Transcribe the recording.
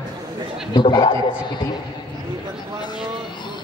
Dubraj FC की team.